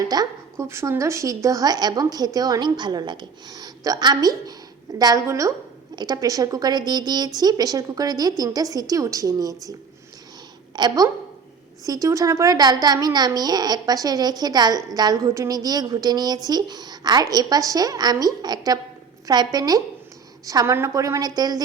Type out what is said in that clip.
ডালটা খুব সুন্দর সিদ্ধ হয় এবং খেতেও অনেক ভালো লাগে। তো আমি ডালগুলো একটা প্রেশার কুকারে দিয়ে দিয়েছি। প্রেশার কুকারে দিয়ে 3টা সিটি উঠিয়ে নিয়েছি এবং সিটি উঠানোর পরে ডালটা আমি নামিয়ে একপাশে রেখে ডাল ঘুটুনি দিয়ে ঘুটে নিয়েছি। আর এপাশে আমি একটা ফ্রাই প্যানে সামান্য পরিমাণে তেল।